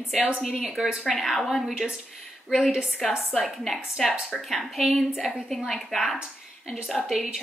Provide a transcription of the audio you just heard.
Sales meeting, it goes for an hour and we just really discuss like next steps for campaigns, everything like that, and just update each